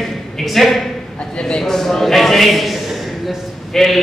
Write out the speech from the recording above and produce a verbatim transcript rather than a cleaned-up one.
Except At the apex. At the apex.